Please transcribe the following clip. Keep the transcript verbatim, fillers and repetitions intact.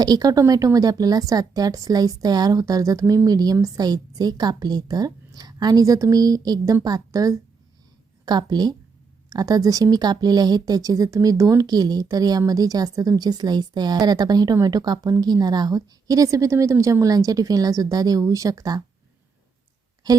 एका टोमॅटोमध्ये आपल्याला सात ते आठ स्लाईस तयार होतात जर तुम्ही मीडियम साईजचे कापले तर, आणि जर तुम्ही एकदम पातळ कापले, आता जसे मी कापलेले आहेत त्याचे जर तुम्ही दोन केले तर यामध्ये जास्त तुमचे स्लाईस तयार. तर आता आपण हे टोमॅटो कापून घेणार आहोत. ही रेसिपी तुम्ही तुमच्या मुलांच्या टिफिनला सुद्धा देऊ शकता.